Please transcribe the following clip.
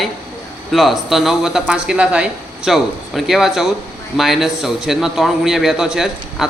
Plus. તો 9 વત્તા 5 કેટલા થાય? 14. પણ કેવા 14? માઇનસ 14. છેદમાં 3 ગુણ્યા 2 તો છે જ. આ.